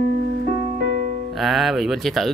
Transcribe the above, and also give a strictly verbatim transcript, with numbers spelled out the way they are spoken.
À, vì mình sẽ thử.